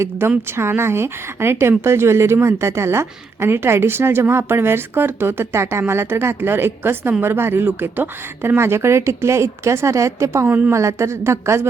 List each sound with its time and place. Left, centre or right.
0.0 s a woman's voice: right